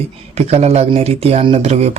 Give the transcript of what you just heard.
पिकाला लागणारी ती अन्नद्रव्य.